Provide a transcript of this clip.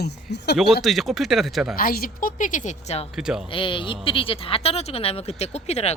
요것도 이제 꽃필 때가 됐잖아요. 아, 이제 꽃필 때 됐죠. 그죠? 예, 잎들이 이제 다 떨어지고 나면 그때 꽃피더라고요.